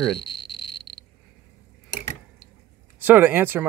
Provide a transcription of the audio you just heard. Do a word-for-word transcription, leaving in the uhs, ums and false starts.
So to answer my